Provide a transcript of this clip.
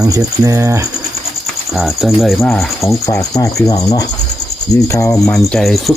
เฮ็ดแหน่ จังได้มาของฝากมาพี่น้องเนาะ ยินข่าวว่ามั่นใจสุด